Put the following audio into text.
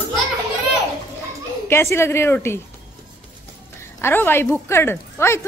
कैसी लग रही है रोटी? अरे भाई भुक्कड़, ओए।